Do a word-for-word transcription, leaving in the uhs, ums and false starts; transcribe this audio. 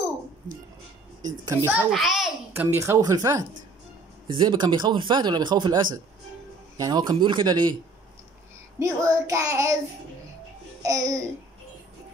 بصوت كان بيخوف عالي. كان بيخوف الفهد. الذئب كان بيخوف الفهد ولا بيخوف الأسد؟ يعني هو كان بيقول كده ليه؟ بيقول كان ال... ال...